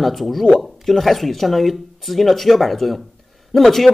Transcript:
呢走弱，就呢还属于相当于资金的跷跷板的作用。那么跷跷。